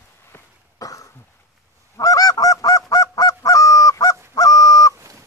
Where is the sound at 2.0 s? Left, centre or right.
Left.